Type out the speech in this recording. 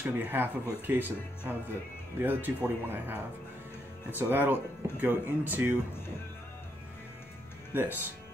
Going to be half of a case of the other 241 I have. And so that'll go into this.